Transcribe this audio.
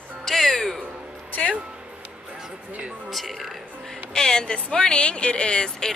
2. 2? 2. And this morning it is 8